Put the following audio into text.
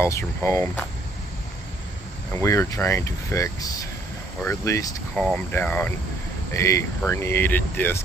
From home, and we are trying to fix, or at least calm down, a herniated disc.